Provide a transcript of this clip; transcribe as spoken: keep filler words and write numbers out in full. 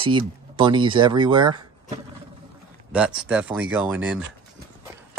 See bunnies everywhere. That's definitely going in.